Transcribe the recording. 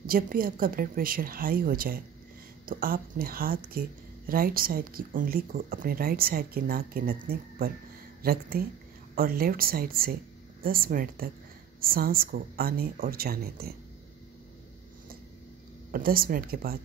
जब भी आपका blood pressure high हो जाए तो आप अपने हाथ के राइट साइड की उंगली को अपने राइट साइड के नाक के नथने पर रख दें और लेफ़्ट साइड से 10 मिनट तक सांस को आने और जाने दें और 10 मिनट के बाद।